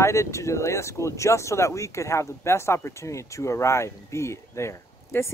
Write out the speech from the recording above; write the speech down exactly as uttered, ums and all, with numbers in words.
Decided to delay the school just so that we could have the best opportunity to arrive and be there.